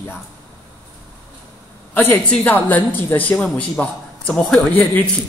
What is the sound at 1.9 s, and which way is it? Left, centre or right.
A man's voice, left.